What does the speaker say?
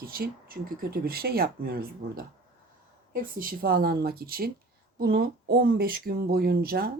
için. Çünkü kötü bir şey yapmıyoruz burada. Hepsi şifalanmak için. Bunu 15 gün boyunca.